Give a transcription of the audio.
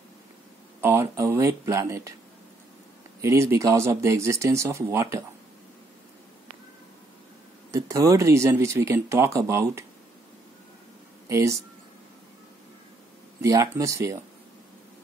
or a wet planet? It is because of the existence of water. The third reason which we can talk about is the atmosphere.